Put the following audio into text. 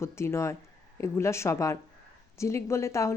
সম্পত্তি নয়, এগুলা সবার। ঝিলিক বলে, তাহলে।